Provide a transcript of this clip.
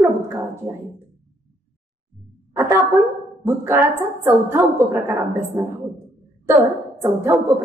भूतकाळाची आहेत. आता आपण भूतकाळाचा चौथा उपप्रकार अभ्यासणार आहोत. तर चौथ्या उपप्रकार.